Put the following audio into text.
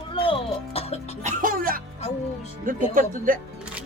몰라. 아우, 야, 아우, 이거 똑같은데?